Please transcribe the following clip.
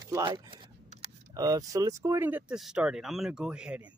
Fly. So let's go ahead and get this started. I'm going to go ahead and